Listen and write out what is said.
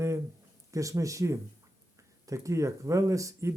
Кишмиші, такі як Велес і.